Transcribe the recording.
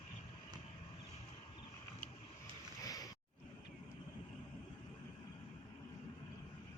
(no speech)